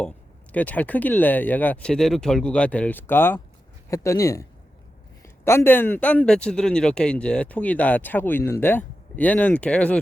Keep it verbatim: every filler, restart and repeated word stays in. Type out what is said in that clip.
잘 크길래 얘가 제대로 결구가 될까 했더니 딴 데는, 딴 배추들은 이렇게 이제 통이 다 차고 있는데 얘는 계속.